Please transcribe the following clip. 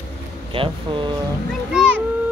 Careful.